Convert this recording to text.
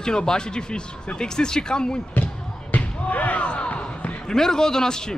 Aqui no baixo é difícil, você tem que se esticar muito. Primeiro gol do nosso time.